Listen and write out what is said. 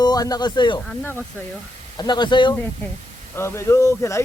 안 나갔어요? 안 나갔어요. 안 나갔어요? 네. 이렇게 라인.